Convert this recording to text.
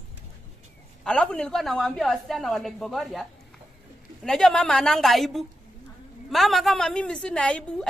Alafu nilikuwa nawaambia wasichana wa Lake Bogoria, unajua mama ananga aibu. Mama kama mimi sina aibu.